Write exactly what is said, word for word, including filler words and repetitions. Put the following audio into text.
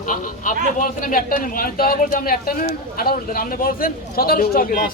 আপনি বলছেন আমি একটা নেবো, আমি তো বলছি আপনি একটা নেন আঠারোশো দেন, আপনি বলছেন সতেরোশো টাকা কেজি।